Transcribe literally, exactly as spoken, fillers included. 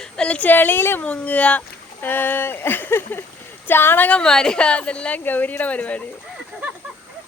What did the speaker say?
വല്ല ചെളിയിൽ മുങ്ങുക, ഏ, ചാണകം വാരുക, അതെല്ലാം ഗൗരിയുടെ പരിപാടി.